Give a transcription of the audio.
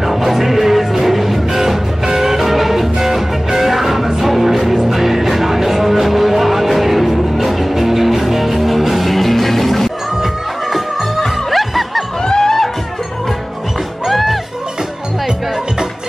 Oh my god.